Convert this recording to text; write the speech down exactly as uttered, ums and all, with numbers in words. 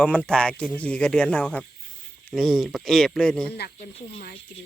ราะมันถากินขี้กระเดือนเฮาครับ นี่บักเอฟเลยนี่ มันดักเป็นพุ่มไม้กิน